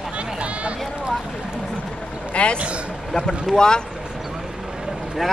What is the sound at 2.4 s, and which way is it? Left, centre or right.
Speech, left.